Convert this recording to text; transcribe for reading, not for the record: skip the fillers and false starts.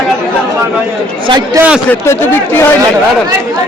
চারটা আছে তো বিক্রি হয় না।